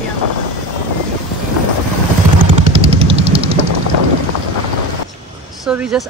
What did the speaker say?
So we just